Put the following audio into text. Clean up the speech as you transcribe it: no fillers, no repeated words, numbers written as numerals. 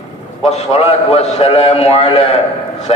Wassalatu wassalamu ala.